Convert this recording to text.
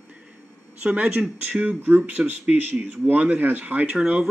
So imagine two groups of species, one that has high turnover